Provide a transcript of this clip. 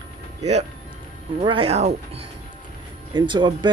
Yep, right out into a